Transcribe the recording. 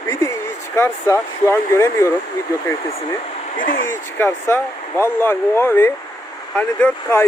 Bir de iyi çıkarsa, şu an göremiyorum video kalitesini. Bir de iyi çıkarsa vallahi Huawei hani 4K.